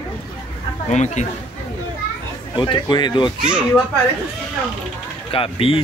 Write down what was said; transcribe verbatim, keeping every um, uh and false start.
Vamos aqui. Outro corredor aqui, ó. Cabide.